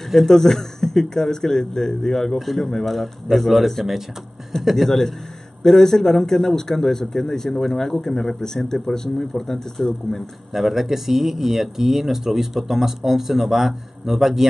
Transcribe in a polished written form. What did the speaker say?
Entonces, cada vez que le digo algo a Julio, me va a dar las flores que me echa. $10. Pero es el varón que anda buscando eso, que anda diciendo, bueno, algo que me represente, por eso es muy importante este documento. La verdad que sí, y aquí nuestro obispo Thomas Olmsted nos va guiando.